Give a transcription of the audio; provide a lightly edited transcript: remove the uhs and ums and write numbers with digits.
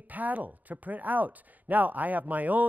Paddle to print out. Now, I have my own.